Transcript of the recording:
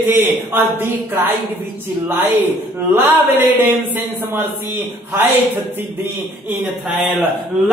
थे। और दी क्राइड भी चिल्लाए, La Belle Dame sans Merci hath thee in thrall.